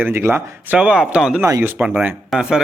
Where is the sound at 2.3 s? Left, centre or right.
Centre.